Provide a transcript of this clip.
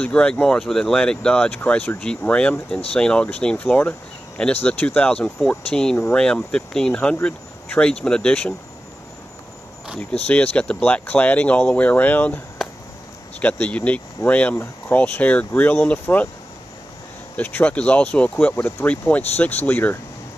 This is Greg Morris with Atlantic Dodge Chrysler Jeep Ram in St. Augustine, Florida. And this is a 2014 Ram 1500 Tradesman Edition. You can see it's got the black cladding all the way around. It's got the unique Ram crosshair grille on the front. This truck is also equipped with a 3.6 liter